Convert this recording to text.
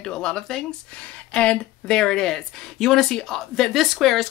Do a lot of things, and there it is. You want to see that this square is